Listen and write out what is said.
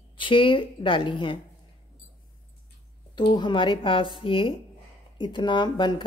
6 डाली हैं। तो हमारे पास ये इतना बनकर।